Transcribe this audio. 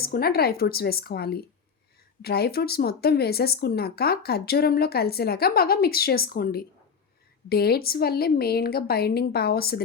వేసుకున్న dry fruits వేసుకోవాలి. Dry fruits మొత్తం వేసేసుకున్నాక ఖర్జూరంలో కలిసేలాగా బాగా మిక్స్ చేసుకోండి. డేట్స్ వల్లే మెయిన్గా బైండింగ్ బాగా వస్తుంది.